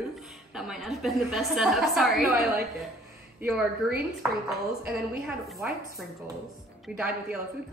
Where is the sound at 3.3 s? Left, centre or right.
Centre.